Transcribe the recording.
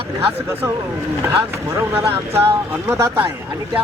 घास भरवणारा आमचा अन्नदाता आहे आणि त्या.